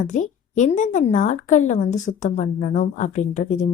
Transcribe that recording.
மாதிரி எந்தெந்த நாட்களில் வந்து சுத்தம் பண்ணணும் அப்படின்ற.